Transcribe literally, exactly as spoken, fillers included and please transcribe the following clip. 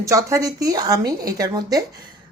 যথারীতি আমি এটার মধ্যে।